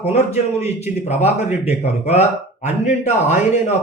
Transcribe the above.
పునర్జన్మను ఇచ్చింది ప్రభాకర్ రెడ్డే కనుక అన్నింటా ఆయనే నా.